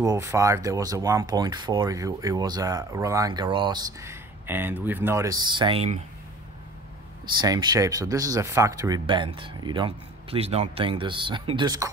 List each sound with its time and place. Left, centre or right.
0.0 s speech: centre
7.4 s speech: centre